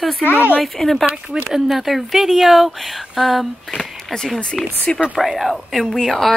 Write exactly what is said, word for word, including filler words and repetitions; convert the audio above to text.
O C Mom Life, and I'm back with another video. Um, as you can see, it's super bright out, and we are